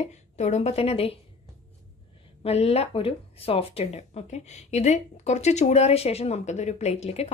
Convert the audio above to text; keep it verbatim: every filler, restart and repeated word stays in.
തൊടുമ്പോൾ തന്നെ അതേ നല്ല ഒരു സോഫ്റ്റ് ഉണ്ട്. ഓക്കെ, ഇത് കുറച്ച് ചൂടാറിയ ശേഷം നമുക്കിതൊരു പ്ലേറ്റിലേക്ക്.